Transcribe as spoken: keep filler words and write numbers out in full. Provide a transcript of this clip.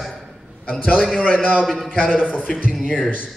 I'm telling you right now, I've been in Canada for fifteen years.